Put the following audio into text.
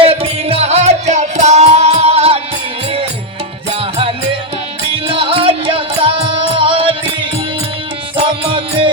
दिनाच्या साठी, जहाने दिनाच्या साठी समजे.